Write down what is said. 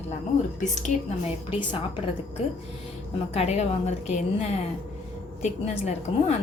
இல்லாமல் ஒரு பிஸ்கெட் நம்ம எப்படி சாப்பிட்றதுக்கு நம்ம கடையில் வாங்குறதுக்கு என்ன திக்னஸில் இருக்குமோ.